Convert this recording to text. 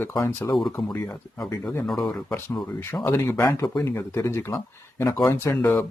Coins எல்லாம் உருக்க முடியாது அப்படின்றது என்னோட ஒரு பர்சனல் ஒரு விஷயம். அதை நீங்க பேங்க்ல போய் நீங்க அதை தெரிஞ்சுக்கலாம். ஏன்னா காயின்ஸ் அண்ட்